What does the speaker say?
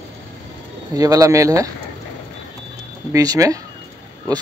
ये वाला मेल है बीच में।